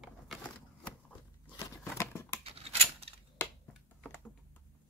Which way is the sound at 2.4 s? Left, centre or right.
Right.